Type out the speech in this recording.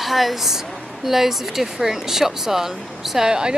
Has loads of different shops on, so I